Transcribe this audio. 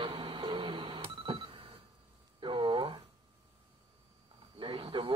Ja. Nächste Woche.